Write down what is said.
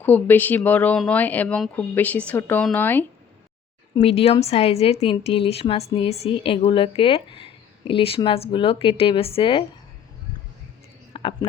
খুব বেশি বড়ও নয় এবং খুব বেশি ছোটও নয়। মিডিয়াম সাইজের তিনটি ইলিশ মাছ নিয়েছি। এগুলোকে ইলিশ মাছগুলো কেটে বেছে। আপনার।